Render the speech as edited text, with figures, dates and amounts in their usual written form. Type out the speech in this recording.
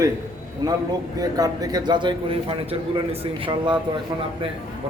ওনার লোক দিয়ে কাঠ দেখে যাচাই করে ফার্নিচারগুলো নিচ্ছে ইনশাল্লাহ। তো এখন আপনি।